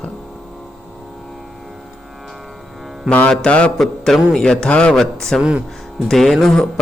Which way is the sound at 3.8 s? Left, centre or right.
Centre.